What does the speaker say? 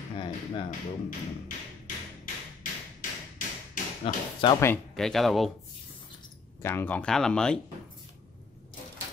2, 3, 4, 6 phen kể cả đầu bu. Cần còn khá là mới.